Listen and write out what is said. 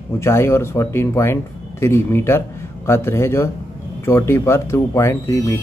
ऊंचाई और 14.3 metre Qatar है, जो चोटी पर 2.3 मीटर।